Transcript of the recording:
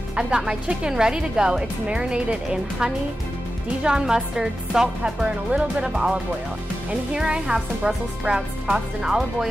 I've got my chicken ready to go. It's marinated in honey, Dijon mustard, salt, pepper, and a little bit of olive oil. And here I have some Brussels sprouts tossed in olive oil.